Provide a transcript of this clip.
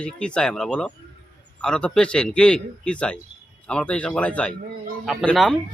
কি চাই আমরা বলো? আমরা তো পেশেন্ট, কি কি চাই আমরা? তো এইসব গলাই চাই। আপনার নাম?